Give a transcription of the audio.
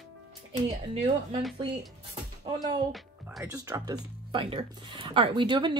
A new monthly, oh no, I just dropped this binder. All right, we do have a new